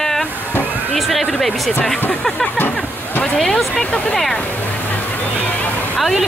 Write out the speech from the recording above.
Die is weer even de babysitter. Wordt heel spectaculair. Hou jullie.